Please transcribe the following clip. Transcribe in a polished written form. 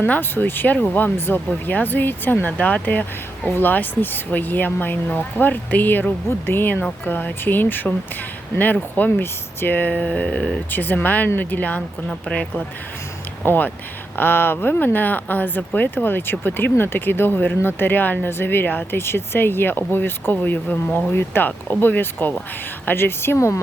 Вона, в свою чергу, вам зобов'язується надати у власність своє майно, квартиру, будинок чи іншу нерухомість, чи земельну ділянку, наприклад. От. А ви мене запитували, чи потрібно такий договір нотаріально завіряти, чи це є обов'язковою вимогою. Так, обов'язково. Адже всі моменти.